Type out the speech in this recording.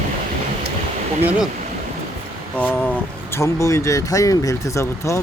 보면은 전부 이제 타이밍 벨트서부터.